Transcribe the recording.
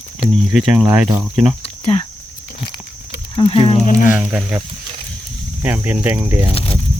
อยู่นี่คือจังหลายดอกอยู่เนาะ จ้ะ ห่างๆ กัน ห่างๆ กันครับ แนมเห็นแดงๆ ครับ